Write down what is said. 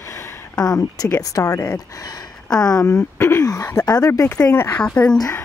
to get started. The other big thing that happened